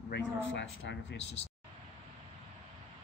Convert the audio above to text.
Regular flash photography. It's just.